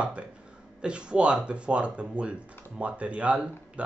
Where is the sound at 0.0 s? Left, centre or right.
Right.